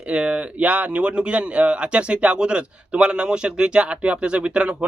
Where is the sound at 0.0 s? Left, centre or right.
Right.